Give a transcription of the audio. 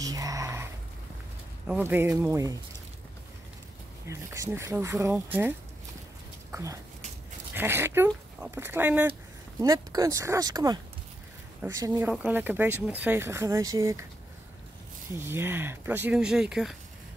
Ja. Oh, wat ben je weer mooi. Ja, lekker snuffelen overal, hè? Kom maar. Ga je gek doen? Op het kleine nepkunstgras, kom maar. We zijn hier ook al lekker bezig met vegen geweest, zie ik. Ja, plasje doen zeker.